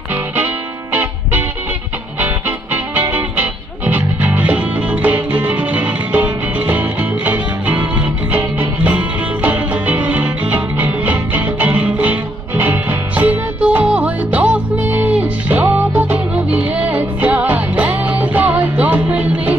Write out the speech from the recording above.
Чи не той то хміль, що по тину в'ється, гей, той то Хмельницький.